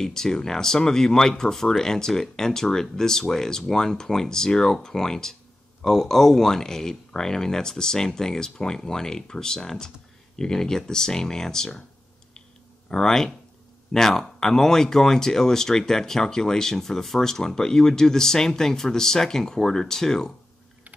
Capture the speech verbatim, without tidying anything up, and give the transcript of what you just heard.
Two. Now, some of you might prefer to enter it, enter it this way as one point zero point zero zero one eight, right? I mean, that's the same thing as zero point one eight percent. You're gonna get the same answer. All right? Now, I'm only going to illustrate that calculation for the first one, but you would do the same thing for the second quarter too.